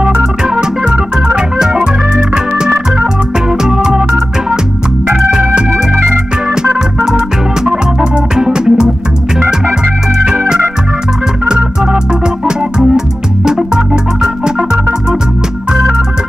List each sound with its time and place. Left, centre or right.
0.0 s organ: centre
10.1 s organ: centre
11.4 s organ: centre